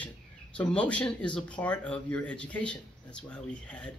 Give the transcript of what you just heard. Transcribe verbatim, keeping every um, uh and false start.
So motion is a part of your education. That's why we had